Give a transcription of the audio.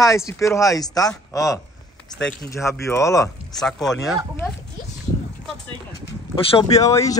Raiz, pipeiro raiz, tá? Ó, estequinho de rabiola, ó, sacolinha. O meu... Ixi. Oxe, o Biel aí,